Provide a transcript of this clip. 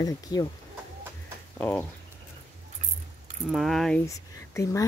Aqui, ó. Ó. Mas tem mais.